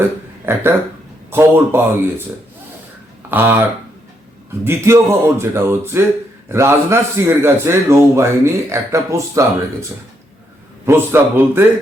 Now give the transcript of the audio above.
একটা খবর পাওয়া গিয়েছে। আর দ্বিতীয় খবর যেটা হচ্ছে, রাজনাথ সিং এর কাছে নৌবাহিনী একটা প্রস্তাব রেখেছে। প্রস্তাব বলতে